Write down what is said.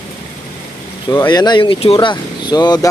So ayan na yung itsura. So